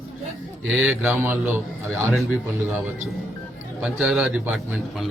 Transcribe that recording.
ఏ ఏ గ్రామాల్లో అవి R&B పనులు కావచ్చు, పంచాయతీరాజ్ డిపార్ట్మెంట్ పనులు.